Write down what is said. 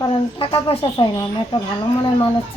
কারণ টাকা পয়সা চাই না, আমি একটা ভালো মনের মানুষ।